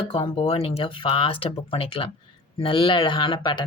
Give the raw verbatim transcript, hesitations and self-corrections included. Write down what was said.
காம்போவை நீங்கள் ஃபாஸ்ட்டாக புக் பண்ணிக்கலாம். நல்ல அழகான பேட்டர்ன்.